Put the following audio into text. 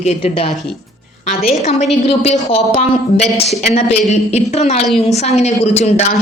Gate dahi. അതേ company ഗ്രൂപ്പിൽ ഹോപ്പാങ് bet എന്ന പേരിൽ ഇത്ര നാളും യുങ്സാങ്ങിനെ കുറിച്ചും.